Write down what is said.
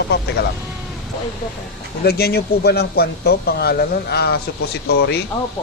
Teka lang. Nilagyan niyo po ba ng kwanto? Pangalan nun? Suppository? Opo.